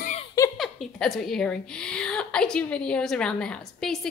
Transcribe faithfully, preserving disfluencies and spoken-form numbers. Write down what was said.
That's what you're hearing. I do videos around the house. Basically,